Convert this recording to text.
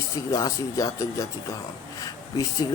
বৃশ্চিক রাশির জাতক জাতিকা হন। বৃশ্চিক।